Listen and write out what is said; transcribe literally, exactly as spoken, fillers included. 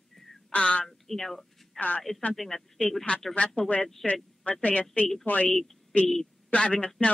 um, you know, uh, is something that the state would have to wrestle with should, let's say, a state employee be driving a snow